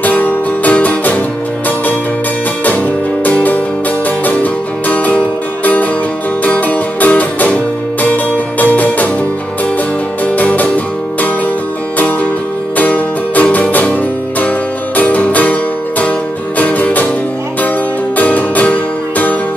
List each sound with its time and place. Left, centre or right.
0.0 s music: left
3.3 s music: left
6.4 s music: left
10.2 s music: left
12.7 s music: left
15.0 s music: left
18.1 s music: left